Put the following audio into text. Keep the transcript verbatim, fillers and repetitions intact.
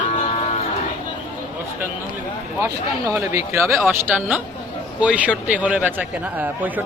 অষ্টান্ন হলে বিক্রি হবে। অষ্টান্ন, পঁয়ষট্টি হলে বেচা কেনা, আহ, পঁয়ষট্টি।